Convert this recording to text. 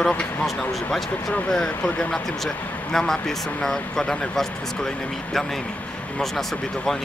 Wektorowych można używać. Wektorowe polegają na tym, że na mapie są nakładane warstwy z kolejnymi danymi i można sobie dowolnie